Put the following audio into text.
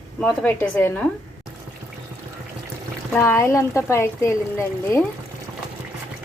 మూత పెట్టేసాను. ఇలా ఆయిల్ అంతా పైకి తేలిందండి.